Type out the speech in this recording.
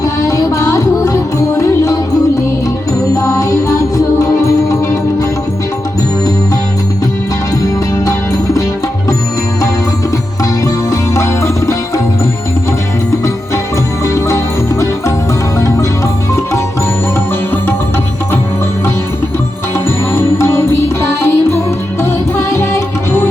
তার বাঁধন পড়ল খুলে প্রলয় নাচো। কবিতায় মুক্ত ধারায়।